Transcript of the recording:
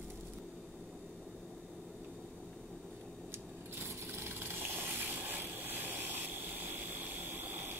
(no speech)